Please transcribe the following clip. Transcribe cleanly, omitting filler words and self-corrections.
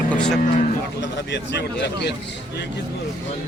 करू शकता.